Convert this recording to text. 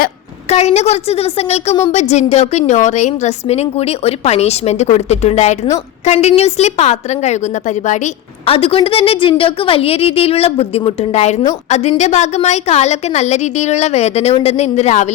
കഴിഞ്ഞ കുറച്ച് ദിവസങ്ങൾക്ക് മുമ്പ് ജിന്റോക്ക് നോറയും റസ്മിനും കൂടി ഒരു പണിഷ്മെന്റ് കൊടുത്തിട്ടുണ്ടായിരുന്നു, കണ്ടിന്യൂസ്ലി പാത്രം കഴുകുന്ന പരിപാടി. അതുകൊണ്ട് തന്നെ ജിന്റോക്ക് വലിയ രീതിയിലുള്ള ബുദ്ധിമുട്ടുണ്ടായിരുന്നു. അതിന്റെ ഭാഗമായി കാലൊക്കെ നല്ല രീതിയിലുള്ള വേദന ഉണ്ടെന്ന് ഇന്ന് രാവിലെ